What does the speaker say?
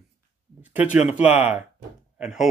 Catch you on the fly and hold.